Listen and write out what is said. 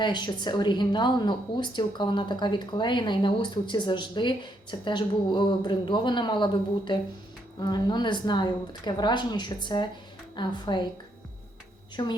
Що це оригінал, але устілка, вона така відклеєна, і на устілці завжди це теж був брендована мала би бути. Ну, не знаю, таке враження, що це фейк. Що мені